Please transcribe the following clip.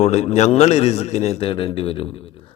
ഞങ്ങൾ റിസ്ക്കിനെ തേടേണ്ടി വരും.